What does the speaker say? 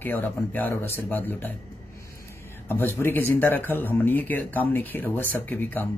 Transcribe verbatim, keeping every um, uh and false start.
के और अपन प्यार और आशीर्वाद लुटाए। अब भोजपुरी के जिंदा रखल हमनिए के काम नहीं, रउआ सबके भी काम।